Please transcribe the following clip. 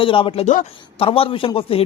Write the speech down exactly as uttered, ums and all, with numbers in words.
రావట్లేదు. తర్వాత విషయానికి వస్తే.